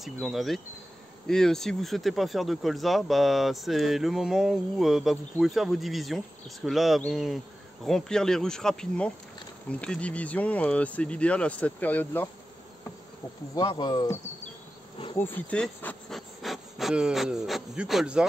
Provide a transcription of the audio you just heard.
Si vous en avez. Et si vous ne souhaitez pas faire de colza, c'est le moment où vous pouvez faire vos divisions. Parce que là, elles vont remplir les ruches rapidement. Donc les divisions, c'est l'idéal à cette période-là pour pouvoir profiter du colza.